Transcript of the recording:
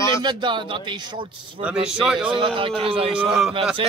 Les mettre dans tes shorts si tu veux. Dans mes shorts, oh! Dans les shorts, man.